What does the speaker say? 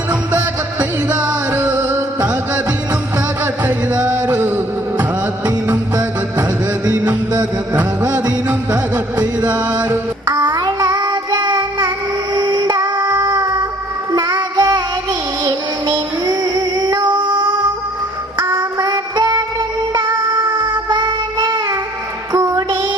തകത്തെയ്താരോ തകതിനും തകത്തെയ്താരോ താത്തിനും തക തകതിനും തക തകതിനും തകത്തെയ്താരോ. അളകനന്ദ നഗരിയിൽ നിന്നു അമൃത വൃന്ദാവന കുടി.